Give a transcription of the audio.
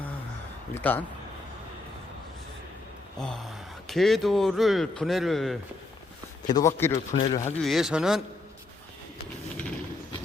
일단 궤도바퀴를 분해를 하기 위해서는.